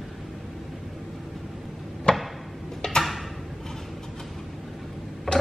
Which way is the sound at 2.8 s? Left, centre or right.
Centre.